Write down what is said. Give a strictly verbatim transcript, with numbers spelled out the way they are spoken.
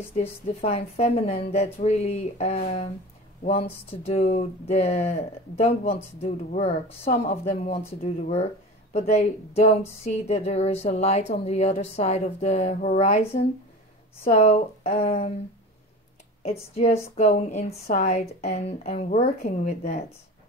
This divine feminine that really um, wants to do the, don't want to do the work. Some of them want to do the work, but they don't see that there is a light on the other side of the horizon. So um, it's just going inside and, and working with that.